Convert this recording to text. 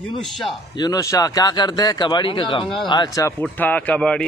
यूनुस शाह। यूनुस शाह क्या करते हैं? कबाड़ी का काम। अच्छा, पुट्ठा कबाड़ी।